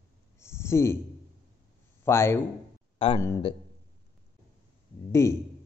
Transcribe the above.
C 5 and D.